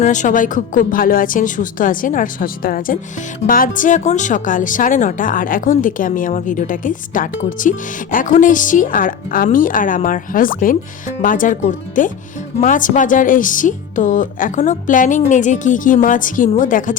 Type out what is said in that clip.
আপনারা সবাই খুব খুব ভালো আছেন, সুস্থ আছেন আর সচেতন আছেন। বাজছে এখন সকাল 9:30 আর এখন থেকে আমি আমার ভিডিওটাকে স্টার্ট করছি। এখন এসছি আর আমি আর আমার হাজবেন্ড বাজার করতে, মাছ বাজার এসছি। তো এখনও প্ল্যানিং নেই যে কী কী মাছ কিনবো, দেখা।